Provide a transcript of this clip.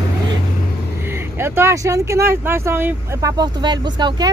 Eu tô achando que nós estamos indo pra Porto Velho buscar o quê?